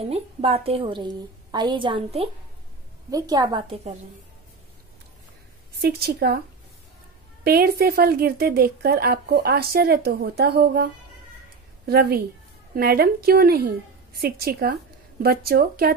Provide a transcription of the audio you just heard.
में बातें हो रही हैं। आइए जानते हैं वे क्या बातें कर रहे हैं। शिक्षिका, पेड़ से फल गिरते देखकर आपको आश्चर्य तो होता होगा। रवि, मैडम क्यों नहीं। शिक्षिका, बच्चों क्या